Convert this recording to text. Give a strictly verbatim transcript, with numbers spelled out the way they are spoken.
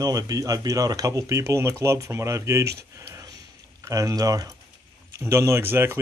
I beat, I beat out a couple people in the club from what I've gauged, and uh, don't know exactly.